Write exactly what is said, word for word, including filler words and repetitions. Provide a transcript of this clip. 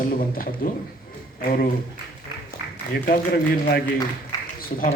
ಸಲ್ಲುವಂತಹದ್ದು. ಅವರು ಏಕಾಗ್ರ ವೀರರಾಗಿ ಸುಧಾರಣೆ.